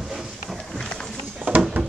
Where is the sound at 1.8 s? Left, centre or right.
Centre.